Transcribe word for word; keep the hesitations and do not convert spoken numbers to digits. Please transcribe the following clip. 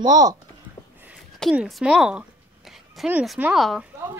Small. King Small. King Small.